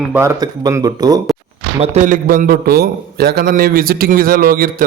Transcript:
ಭಾರತಕ್ಕೆ ಬಂದ್ಬಿಟ್ಟು ಮತ್ತೆ ಇಲ್ಲಿಗೆ ಬಂದ್ಬಿಟ್ಟು, ಯಾಕಂದ್ರೆ ನೀವು ವಿಸಿಟಿಂಗ್ ವೀಸಾಲ್ಲಿ ಹೋಗಿರ್ತೀರ.